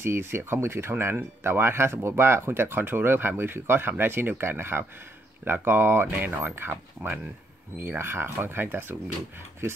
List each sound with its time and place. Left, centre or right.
0.0 s speech: right